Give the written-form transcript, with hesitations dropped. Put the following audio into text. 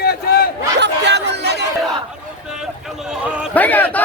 রক্তে আগুন লেগেছে। ভেঙে।